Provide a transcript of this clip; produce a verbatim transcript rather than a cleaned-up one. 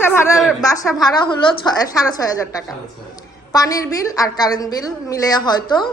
ভাড়া বাসা ভাড়া হলো সাড়ে ছয় হাজার টাকা। পানির বিল আর কারেন্ট বিল মিলে হয়তো।